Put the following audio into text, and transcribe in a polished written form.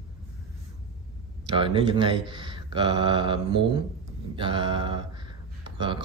Rồi nếu những ai muốn.